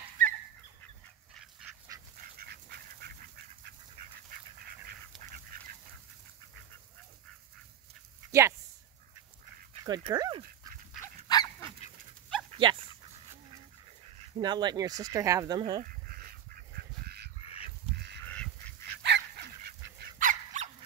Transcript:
Yes. Good girl. Yes. You're not letting your sister have them, huh?